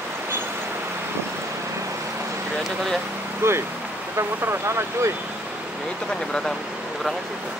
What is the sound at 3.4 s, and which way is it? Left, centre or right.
Speech, right.